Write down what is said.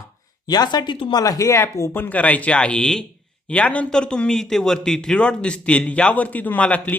यासाठी तुम्हाला हे ॲप ओपन करायचे आहे. यानंतर तुम्ही इथे वरती थ्री डॉट दिसतील, यावरती तुम्हाला क्लिक.